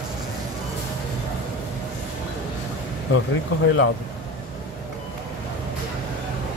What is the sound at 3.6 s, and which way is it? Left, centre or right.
Speech, left.